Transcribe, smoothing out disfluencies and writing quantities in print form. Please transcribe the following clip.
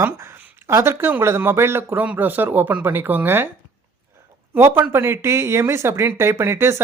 அதற்கு உங்களது மொபைலில் Chrome browser open பண்ணிக்கோங்க. ஓப்பன் பண்ணிவிட்டு எமிஸ் அப்படின்னு டைப் பண்ணிவிட்டு.